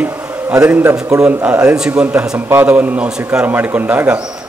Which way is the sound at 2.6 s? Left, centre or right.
Right.